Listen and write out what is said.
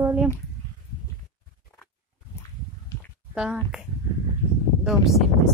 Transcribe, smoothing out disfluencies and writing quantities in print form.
Так, дом 70.